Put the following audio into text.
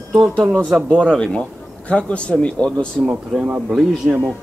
Totalno zaboravimo kako se mi odnosimo prema bližnjemu.